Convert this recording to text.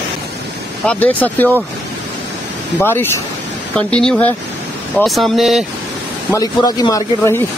आप देख सकते हो बारिश कंटिन्यू है और सामने मलिकपुरा की मार्केट रही।